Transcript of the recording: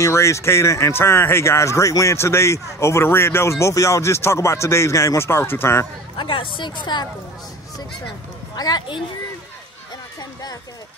Rays, Caden and Taryn. Hey guys, great win today over the Red Devils. Both of y'all just talk about today's game. We're gonna start with you, Taryn. I got 6 tackles. 6 tackles. I got injured and I came back.